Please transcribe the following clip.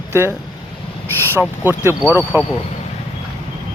সব করতে বড় খবর।